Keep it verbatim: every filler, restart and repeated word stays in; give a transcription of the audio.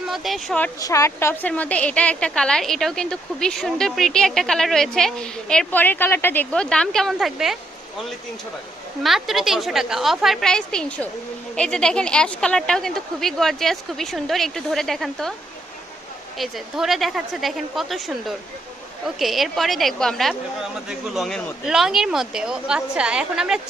মধ্যে short shirt টপসের মধ্যে এটা একটা কালার, এটাও কিন্তু খুবই সুন্দর প্রিটি একটা কালার রয়েছে। এরপরের কালারটা দেখবো, দাম কেমন থাকবে? অনলি তিনশো টাকা। মাত্র তিনশো টাকা, অফার প্রাইস তিনশো। এই যে দেখেন অ্যাশ কালারটাও কিন্তু খুবই গর্জিয়াস, খুবই সুন্দর। একটু ধরে দেখান তো, এই যে ধরে দেখাচ্ছে, দেখেন কত সুন্দর। ওকে, এরপরে দেখবো আমরা এরপর আমরা দেখবো লং এর মধ্যে। লং এর মধ্যে। ও আচ্ছা, এখন আমরা।